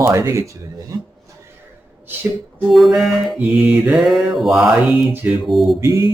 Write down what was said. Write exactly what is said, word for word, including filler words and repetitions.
넘어와야 되겠지, 그지? 십분의 일의 y제곱이.